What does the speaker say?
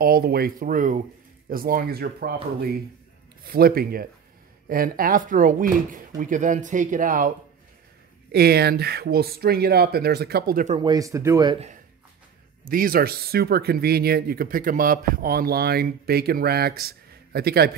all the way through as long as you're properly flipping it. And after a week, we could then take it out and we'll string it up, and there's a couple different ways to do it. These are super convenient. You can pick them up online, bacon racks. I think I